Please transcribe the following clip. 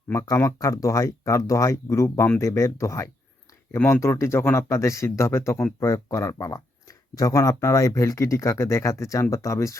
মা কামাখ্যার দোহাই, কার দোহাই? গুরু বামদেবের দোহাই। এ মন্ত্রটি যখন আপনাদের সিদ্ধ হবে তখন প্রয়োগ করার পালা। যখন আপনারা এই ভেলকিটি কাকে দেখাতে চান বা তাবিজ।